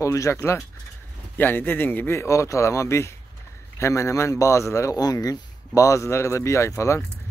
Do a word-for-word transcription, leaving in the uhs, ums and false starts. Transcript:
Olacaklar. Yani dediğim gibi ortalama bir hemen hemen bazıları on gün, bazıları da bir ay falan.